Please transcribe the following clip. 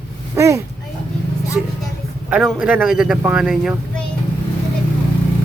Eh, Ay, hindi po si Ate Janice po. Anong ilan ang edad ng panganay nyo? 23 po.